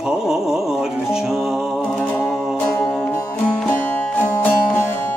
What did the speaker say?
Parça.